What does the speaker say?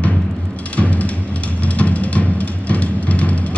(no speech)